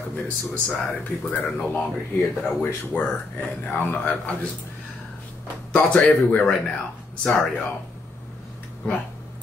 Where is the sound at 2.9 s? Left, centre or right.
Left.